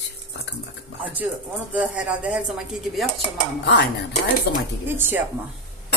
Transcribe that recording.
Bakın bakın bakın. Acı. Onu da herhalde her zamanki gibi yapacağım ama. Aynen her zamanki gibi. Hiç şey yapma.